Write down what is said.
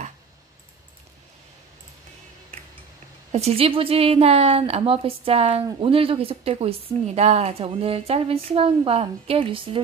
지지부진한 암호화폐 시장 오늘도 계속되고 있습니다. 자, 오늘 짧은 시황과 함께 뉴스들.